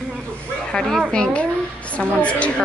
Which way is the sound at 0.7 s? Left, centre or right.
Centre.